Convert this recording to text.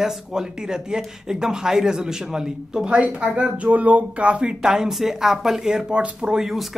Quality रहती है, एकदम हाई रेजोल्यूशन वाली। तो भाई अगर जो लोग काफी टाइम से Apple AirPods Pro use